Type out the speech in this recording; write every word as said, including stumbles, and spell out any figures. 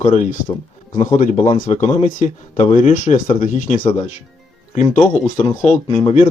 Королівством, знаходить баланс в економіці та вирішує стратегічні задачі. Крім того, у Stronghold неймовірно.